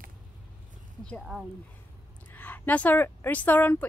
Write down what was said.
Diyan. Nasa restaurant po.